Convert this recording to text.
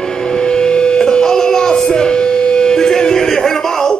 En de allerlaatste, die kennen jullie helemaal.